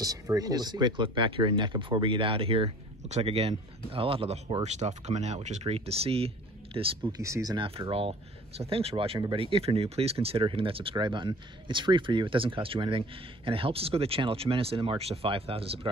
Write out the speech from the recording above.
Very cool. Just a quick look back here in NECA before we get out of here. Looks like, again, a lot of the horror stuff coming out, which is great to see. It is spooky season after all. So thanks for watching, everybody. If you're new, please consider hitting that subscribe button. It's free for you. It doesn't cost you anything, and it helps us grow the channel tremendously in the march to 5,000 subscribers.